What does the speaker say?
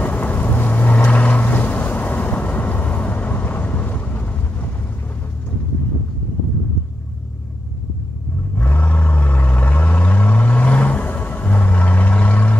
(no speech)